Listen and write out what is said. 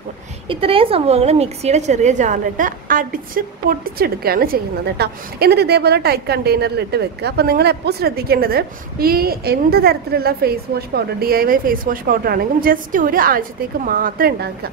ഇത്രയും സംഭവങ്ങൾ മിക്സിയുടെ ചെറിയ ജാറിലിട്ട് അടിച്ച് പൊട്ടിച്ചെടുക്കുകയാണ് ചെയ്യുന്നത് കേട്ടോ. എന്നിട്ട് ഇതേപോലെ ടൈറ്റ് കണ്ടെയ്നറിലിട്ട് വെക്കുക. അപ്പോൾ നിങ്ങൾ എപ്പോൾ ശ്രദ്ധിക്കേണ്ടത്, ഈ എന്ത് തരത്തിലുള്ള face wash powder, DIY face wash powder ആണെങ്കിലും ജസ്റ്റ് ഒരു ആഴ്ചത്തേക്ക് മാത്രം ഉണ്ടാക്കുക.